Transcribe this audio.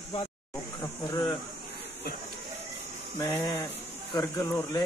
पर मैं करगिल और लेह।